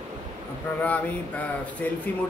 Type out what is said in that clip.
আপনারা আমি selfie mode.